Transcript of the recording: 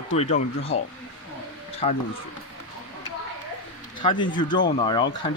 对正之后插进去，插进去之后呢，然后看。